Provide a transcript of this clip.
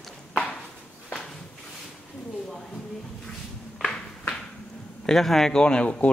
Thế chắc hai con này cô.